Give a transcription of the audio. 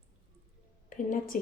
പിന്നെ.